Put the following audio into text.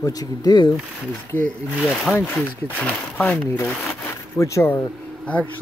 What you can do is get, and you have pine trees, get some pine needles, which are actually